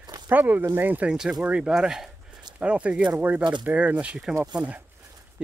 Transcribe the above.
Probably the main thing to worry about it. I don't think you got to worry about a bear unless you come up on a,